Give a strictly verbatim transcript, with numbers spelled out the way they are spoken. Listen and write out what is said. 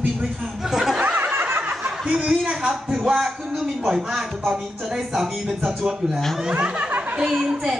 บินด้วยค่ะ พี่วิวี่นะครับ ถือว่าขึ้นเครื่องบินบ่อยมากจนตอนนี้จะได้สามีเป็นสจวตอยู่แล้วนะครับ กรีนเจ็ด